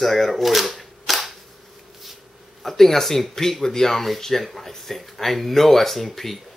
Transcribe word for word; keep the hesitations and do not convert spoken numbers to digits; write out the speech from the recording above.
I gotta oil it. I think I seen Pete with the Armory Gen. I think. I know I've seen Pete.